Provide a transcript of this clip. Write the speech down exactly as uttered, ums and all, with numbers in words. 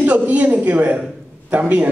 Esto tiene que ver también.